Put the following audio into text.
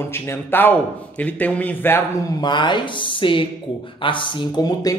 Continental, ele tem um inverno mais seco, assim como tem